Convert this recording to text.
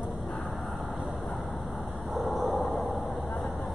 (no speech)